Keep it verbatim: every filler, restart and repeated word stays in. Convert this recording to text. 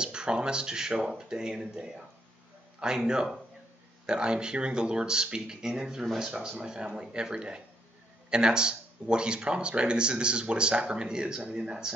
Promised to show up day in and day out. I know that I am hearing the Lord speak in and through my spouse and my family every day. And that's what he's promised, right? I mean, this is this is what a sacrament is, I mean, in that sense.